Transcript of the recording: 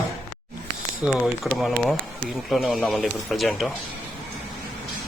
So ఇక్కడ మనము ఇంట్లోనే ఉన్నామండి ఇప్పుడు ప్రజెంట్.